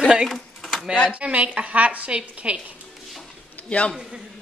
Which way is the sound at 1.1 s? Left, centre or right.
Right.